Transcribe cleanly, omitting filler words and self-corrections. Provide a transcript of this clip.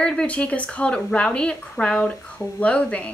Third boutique is called Rowdy Crowd Clothing.